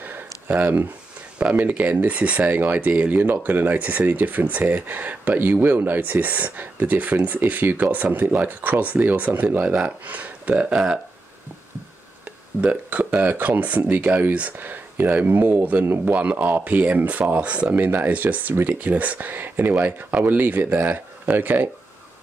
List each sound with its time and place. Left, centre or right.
0.5 s speech: right
10.5 s speech: centre
12.3 s speech: right
16.1 s speech: right